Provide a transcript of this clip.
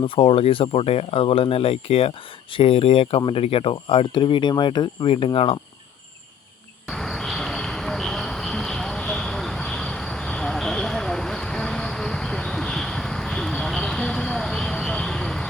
Follow ചെയ്ത് support ചെയ്യുക. അതുപോലെ തന്നെ ലൈക്ക് ചെയ്യുക, ഷെയർ ചെയ്യുക, കമൻറ്റ് അടിക്കുക കേട്ടോ. അടുത്തൊരു വീഡിയോയുമായിട്ട് വീണ്ടും കാണാം.